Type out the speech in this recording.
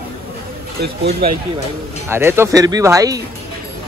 तो sports bike ही भाई। अरे तो फिर भी भाई।